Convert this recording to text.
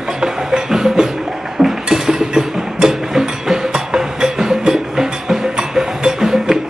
(no speech)